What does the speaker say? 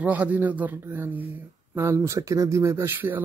الراحة دي نقدر يعني مع المسكنات دي ما يبقاش فيه.